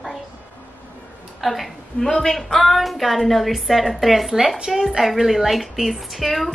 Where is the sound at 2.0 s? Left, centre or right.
Centre.